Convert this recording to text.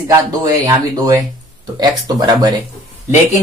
घात 2 है, यहाँ भी 2 है, तो x तो बराबर है। लेकिन।